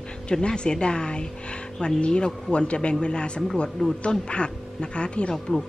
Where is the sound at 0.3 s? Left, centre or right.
Left.